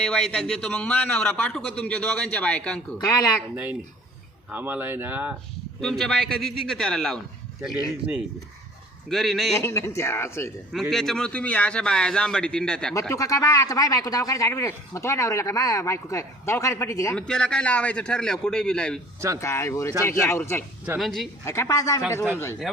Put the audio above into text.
वैताग देतो. मग मानावरा पाठवू का तुमच्या दोघांच्या बायकांक? काय लाग? नाही नाही, आम्हाला आहे ना. तुमच्या बायका देतील का त्याला लावून? त्या घरीच नाही. घरी नाही. नाही, नाही, ते असं आहे ते. मग त्याच्यामुळे तुम्ही या अशा बाया जांबाडी तिंडा त्या. मग तू का बा आता बाय बायको दवाखान्यात ॲडमिट, मग तो नवऱ्याला का बायको काय दवाखान्यात पाठवते का? मग त्याला काय लावायचं ठरल्या कुठे बी लावी. चल. काय बोल, चल की आवर, चल. चल. म्हणजे काय 5-10 मिनिटात होऊन जाईल.